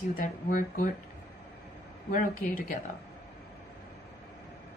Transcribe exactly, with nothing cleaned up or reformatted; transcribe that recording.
You that we're good, we're okay together.